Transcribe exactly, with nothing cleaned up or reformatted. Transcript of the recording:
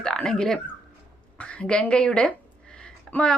ആണെങ്കിൽ ഗംഗയുടെ.